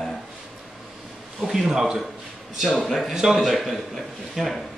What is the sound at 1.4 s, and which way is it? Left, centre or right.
A man's voice, centre.